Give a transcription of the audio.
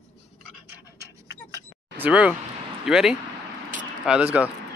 Zaru, you ready? All right, let's go.